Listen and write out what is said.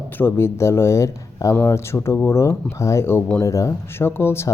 অত্র বিদ্যালয়ের আমার ছোট বড় ভাই ও বোনেরা সকল।